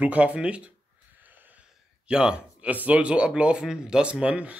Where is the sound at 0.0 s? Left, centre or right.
Right.